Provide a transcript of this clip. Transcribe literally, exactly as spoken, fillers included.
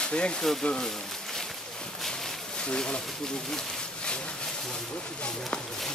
Rien que de... La photo de groupe.